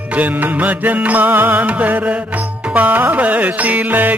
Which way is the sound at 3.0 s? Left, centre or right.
Right.